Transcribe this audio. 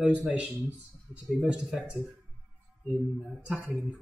Those nations which have been most effective in tackling inequality.